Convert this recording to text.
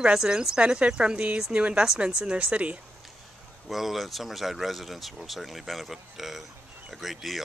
Residents benefit from these new investments in their city? Well, Summerside residents will certainly benefit a great deal.